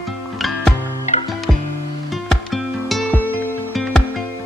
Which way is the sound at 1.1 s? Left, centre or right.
Left.